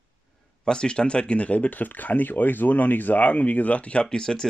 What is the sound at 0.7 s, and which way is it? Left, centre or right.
Speech, left.